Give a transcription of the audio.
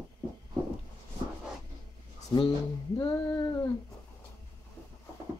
It's me. Yeah.